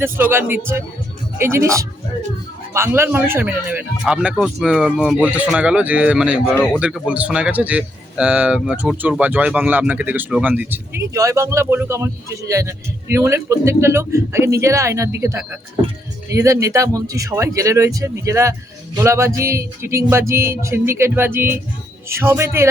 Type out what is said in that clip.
Slogan দিচ্ছে। এই জিনিস বাংলার মানুষ আর মেনে নেবে না। আপনাকেও বলতে শোনা গেল যে, মানে ওদেরকে বলতে শোনা গেছে যে চোর চোর বা জয় বাংলা আপনাকে দেখে স্লোগান দিচ্ছে। ঠিক, জয় বাংলা বলুক, আমার কিছু এসে যায় না। তৃণমূলের প্রত্যেকটা লোক আগে নিজেরা আয়নার দিকে তাকাচ্ছে। নিজেদের নেতা মন্ত্রী সবাই জেলে রয়েছে, নিজেরা তোলাবাজি, চিটিংবাজি, সিন্ডিকেটবাজি সবেতে এরা।